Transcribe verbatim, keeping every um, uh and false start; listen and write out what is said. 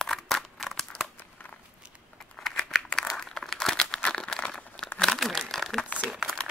All right, let's see.